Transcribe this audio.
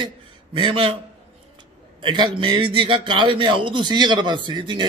මෙහෙම එකක් මේ විදිහ එකක් ආවේ මේ අවුරුදු 100කට පස්සේ. ඉතින්.